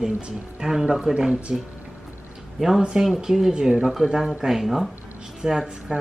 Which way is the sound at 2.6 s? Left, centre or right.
Centre.